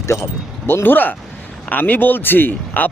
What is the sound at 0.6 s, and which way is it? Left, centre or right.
A man's voice, left.